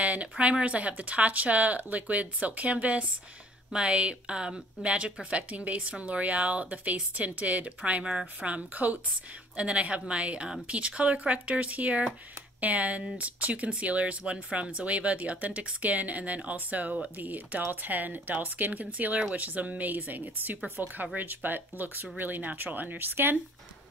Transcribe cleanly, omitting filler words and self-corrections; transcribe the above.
And primers, I have the Tatcha Liquid Silk Canvas, my Magic Perfecting Base from L'Oreal, the Face Tinted Primer from Coats, and then I have my Peach Color Correctors here, and two concealers, one from Zoeva, the Authentic Skin, and then also the Doll 10 Doll Skin Concealer, which is amazing. It's super full coverage, but looks really natural on your skin.